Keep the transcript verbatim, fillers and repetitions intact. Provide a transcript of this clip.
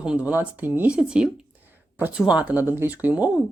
дванадцяти місяців працювати над англійською мовою.